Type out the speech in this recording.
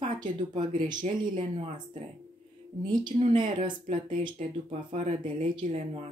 Face după greșelile noastre, nici nu ne răsplătește după fără de legile noastre.